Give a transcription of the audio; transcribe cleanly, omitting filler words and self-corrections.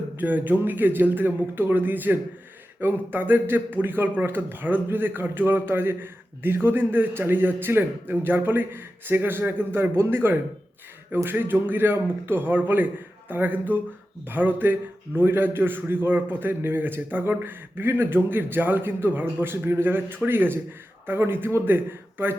জঙ্গিকে jail থেকে মুক্ত করে দিয়েছেন এবং তাদের যে পরিকল্পনা, অর্থাৎ ভারত বিরোধী কার্যকলাপ তারা যে দীর্ঘদিন ধরে চালিয়ে যাচ্ছিলেন এবং যার ফলেই শেখ হাসিনা কিন্তু তারা বন্দি করেন এবং সেই জঙ্গিরা মুক্ত হওয়ার ফলে তারা কিন্তু ভারতে নৈরাজ্য শুরু করার পথে নেমে গেছে। তার কারণ বিভিন্ন জঙ্গির জাল কিন্তু ভারতবর্ষের বিভিন্ন জায়গায় ছড়িয়ে গেছে। তার কারণ ইতিমধ্যে প্রায়